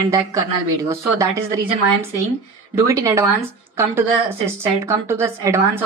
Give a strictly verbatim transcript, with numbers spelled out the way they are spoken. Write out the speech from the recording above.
That kernel video. So that is the reason why I'm saying do it in advance. Come to the site, come to the advance.